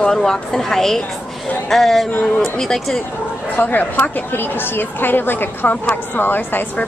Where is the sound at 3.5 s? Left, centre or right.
Left.